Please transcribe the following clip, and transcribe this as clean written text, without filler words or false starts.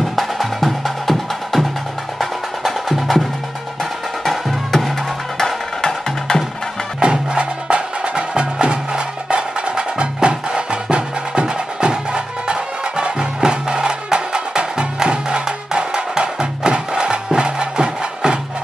(no speech)